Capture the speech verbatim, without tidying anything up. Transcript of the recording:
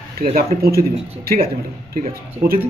ঠিক আছে, আপনি পৌঁছে দিবেন। ঠিক আছে ম্যাডাম, ঠিক আছে, পৌঁছে দিন।